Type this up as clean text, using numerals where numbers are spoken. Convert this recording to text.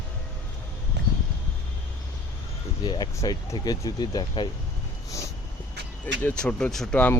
এই যে এক সাইড থেকে যদি দেখাই, এই যে ছোট ছোট আম।